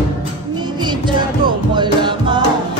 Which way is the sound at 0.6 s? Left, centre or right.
Centre.